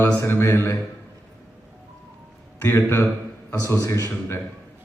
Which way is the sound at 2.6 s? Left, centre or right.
Left.